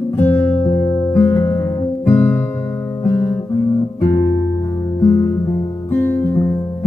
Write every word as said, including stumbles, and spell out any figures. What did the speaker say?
(no speech)